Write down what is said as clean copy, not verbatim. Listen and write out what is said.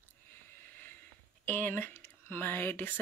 In my